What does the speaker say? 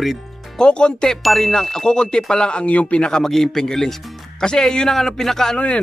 Breed, kokonti pa lang ang iyong pinaka magiging fingerlings. Kasi yun ang ano, pinaka ano yun.